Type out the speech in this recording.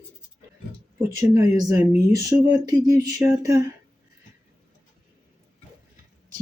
Починаю замішувати, дівчата.